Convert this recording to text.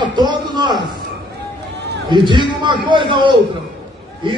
A todos nós. E digo uma coisa a outra.